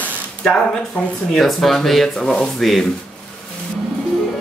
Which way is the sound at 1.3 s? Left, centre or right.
Centre.